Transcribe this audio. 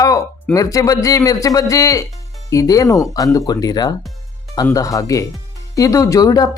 ಮಿರ್ಚಿ ಬಜ್ಜಿ, ಮಿರ್ಚಿ ಬಜ್ಜಿ. ಇದೇನು ಅಂದುಕೊಂಡಿರಾ? ಅಂದ ಹಾಗೆ ಇದು ಜೋಯಿಡಾ.